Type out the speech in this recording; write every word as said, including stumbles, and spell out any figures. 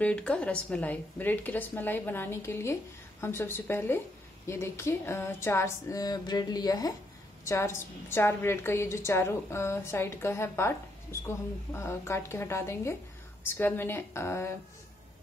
Bread का rasmalai. Bread की रसमलाई बनाने के लिए हम सबसे पहले ये देखिए चार ब्रेड लिया है। चार चार ब्रेड का ये जो चारों साइड का है पार्ट, उसको हम काट के हटा देंगे। उसके बाद मैंने।